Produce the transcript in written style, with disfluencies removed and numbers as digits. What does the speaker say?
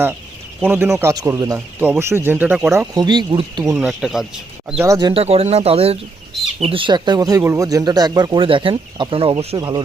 কোনোদিনও কাজ করবে না। তো অবশ্যই জেন্টাটা করা খুবই গুরুত্বপূর্ণ একটা কাজ। আর যারা জেন্টা করেন না তাদের উদ্দেশ্যে একটাই কথাই বলবো, জেন্টাটা একবার করে দেখেন, আপনারা অবশ্যই ভালো।